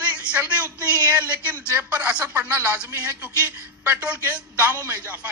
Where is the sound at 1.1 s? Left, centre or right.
Right.